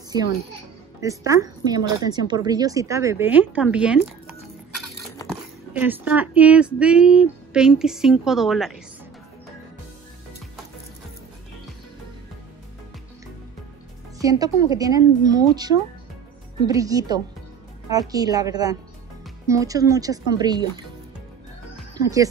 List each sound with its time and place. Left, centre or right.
0.1 s speech: centre
5.2 s a sound: centre
5.7 s speech: centre
14.1 s speech: centre
21.9 s speech: centre